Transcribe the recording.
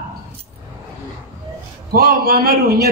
Ko Muhamadu ɲɛ.